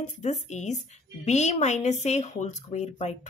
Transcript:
This is b minus a whole square by